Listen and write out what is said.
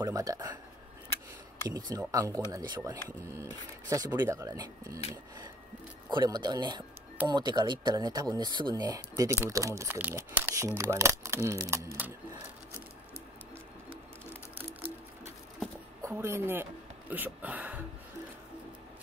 これまた、秘密の暗号なんでしょうかね。うん。久しぶりだからね。うん。これまたね、表から行ったらね、多分ね、すぐね、出てくると思うんですけどね。真珠はね。うん。これね、よいしょ。